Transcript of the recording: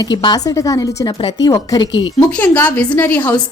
బాసటగా నిలిచిన ప్రతి ఒక్కరికి, ముఖ్యంగా విజనరీ హౌస్.